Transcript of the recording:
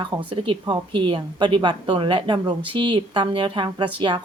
ของเศรษฐกิจพอเพียง ปฏิบัติตนและดำรงชีพตามแนวทางปรัชญา